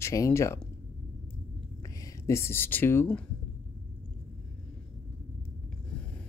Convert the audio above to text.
Change up. This is 2.